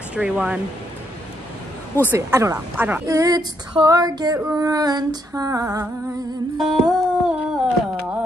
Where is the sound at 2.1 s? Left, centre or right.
Centre.